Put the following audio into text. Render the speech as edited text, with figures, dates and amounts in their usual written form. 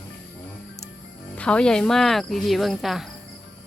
เท้าใหญ่มากพี่ๆเบิ่งจ้ะ